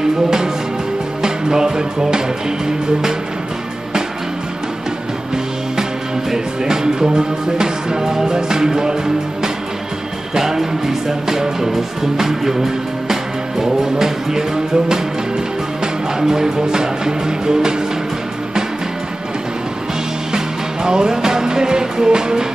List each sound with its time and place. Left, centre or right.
1.2 s music: right
6.3 s music: right
16.2 s music: centre
20.3 s music: right